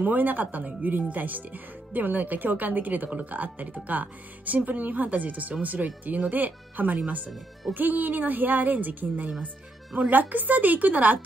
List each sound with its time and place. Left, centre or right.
0.0 s speech: right